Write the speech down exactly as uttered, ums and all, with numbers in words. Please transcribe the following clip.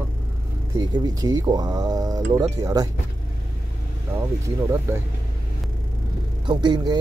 Thì cái vị trí của lô đất thì ở đây. Đó, vị trí lô đất đây. Thông tin cái.